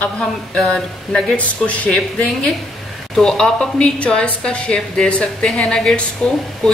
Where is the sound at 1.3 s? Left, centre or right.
Left.